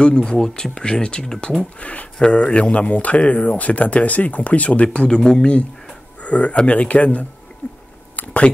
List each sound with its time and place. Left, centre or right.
0.0 s speech: left
1.6 s speech: left; by 5.5 s centre
6.2 s speech: left
7.6 s chewing: left
8.2 s a sound: left